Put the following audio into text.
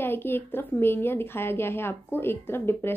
है कि एक तरफ मेनिया दिखाया गया है आपको, एक तरफ डिप्रेशन।